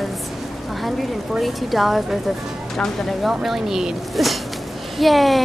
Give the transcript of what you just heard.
$142 worth of junk that I don't really need. Yay!